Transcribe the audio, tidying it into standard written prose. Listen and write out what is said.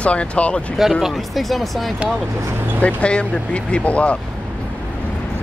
Scientology. Pedophile. He thinks I'm a Scientologist. They pay him to beat people up.